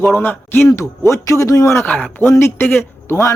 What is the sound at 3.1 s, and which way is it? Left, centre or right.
Speech, left.